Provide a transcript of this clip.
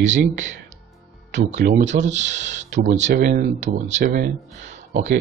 Increasing 2 kilometers, 2.7, 2.7. Okay.